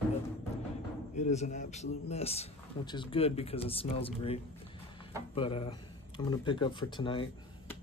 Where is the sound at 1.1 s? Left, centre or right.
Left.